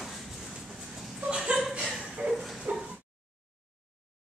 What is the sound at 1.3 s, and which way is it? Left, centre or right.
Chuckle, centre.